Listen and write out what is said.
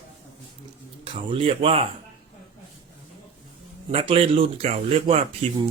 เขาเรียกว่า นักเล่นรุ่นเก่าเรียกว่าพิมพ์